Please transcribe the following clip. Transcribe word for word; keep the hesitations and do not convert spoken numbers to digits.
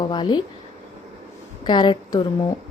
Carrot తురుము.